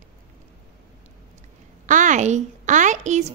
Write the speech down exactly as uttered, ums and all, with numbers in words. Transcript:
I. I is